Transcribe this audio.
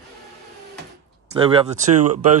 There we have the two bow